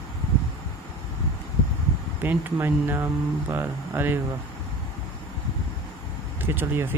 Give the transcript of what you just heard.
Paint my number, अरे वाह। ठीक है, चलिए।